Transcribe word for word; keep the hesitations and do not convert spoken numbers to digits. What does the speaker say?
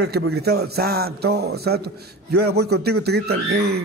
El que me gritaba, santo, santo. Yo ahora voy contigo y te gritan,